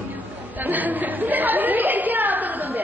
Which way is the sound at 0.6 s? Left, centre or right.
Right.